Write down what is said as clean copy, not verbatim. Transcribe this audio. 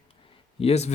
Jest.